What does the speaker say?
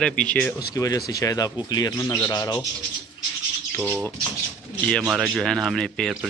है पीछे, उसकी वजह से शायद आपको क्लियर ना नज़र आ रहा हो। तो ये हमारा जो है ना हमने पेयर।